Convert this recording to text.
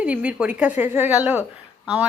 রিম্বির পরীক্ষা শেষ হয়ে গেল। আমার।